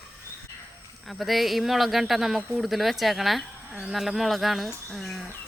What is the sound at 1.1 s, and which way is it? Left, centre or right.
Speech, centre.